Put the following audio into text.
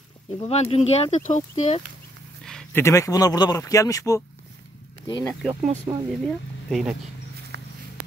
Baban dün geldi tavuk diye. Demek ki bunlar burada bırakıp gelmiş bu. Değnek yok mu Osman gibi ya? Değnek.